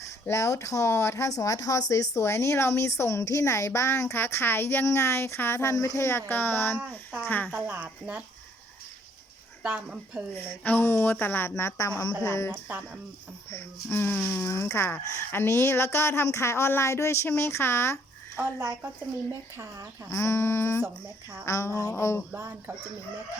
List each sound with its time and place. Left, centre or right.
0.3 s speech: left
1.3 s speech: left
9.6 s speech: centre
10.6 s speech: left
10.8 s speech: left
11.9 s a woman's voice: left
12.2 s speech: left
13.5 s speech: left
14.3 s speech: left
20.1 s speech: left
22.4 s speech: right